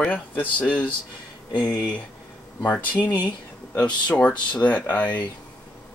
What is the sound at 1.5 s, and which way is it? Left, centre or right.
Speech, left.